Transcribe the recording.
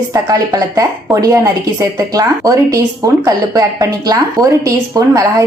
தக்காளி பழத்தை பொடியா நறுக்கி சேர்த்துக்கலாம். 1 டீஸ்பூன் கல்லுப்பு ஆட் பண்ணிக்கலாம். 1 டீஸ்பூன் மிளகாய்.